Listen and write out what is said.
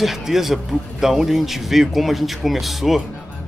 Certeza, da onde a gente veio, como a gente começou.